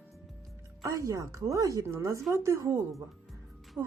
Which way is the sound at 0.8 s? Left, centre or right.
Right.